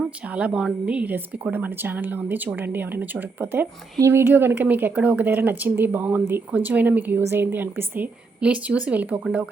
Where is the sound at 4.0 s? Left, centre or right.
Right.